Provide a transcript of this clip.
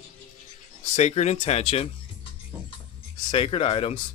Sacred intention, sacred items.